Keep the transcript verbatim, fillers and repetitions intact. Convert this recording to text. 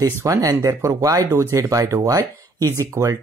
This one, and therefore y dou z by dou y is equal.